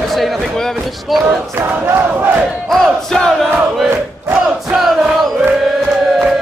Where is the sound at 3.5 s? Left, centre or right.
Centre.